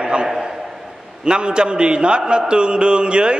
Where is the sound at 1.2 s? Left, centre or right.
Right.